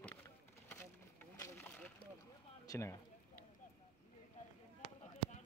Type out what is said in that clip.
చిన్నగా.